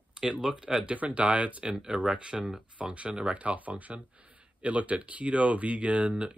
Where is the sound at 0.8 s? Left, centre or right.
Right.